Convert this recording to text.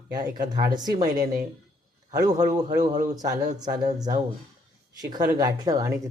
या एका धाडसी महिलेने हळूहळू हळूहळू चालत चालत जाऊन शिखर गाठलं आणि.